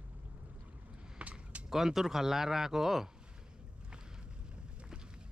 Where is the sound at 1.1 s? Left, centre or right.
Right.